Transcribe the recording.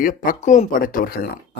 பக்குவம் படைத்தவர்கள் நாம்.